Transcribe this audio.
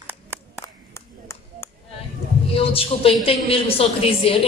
Eu, desculpem, tenho mesmo só que dizer.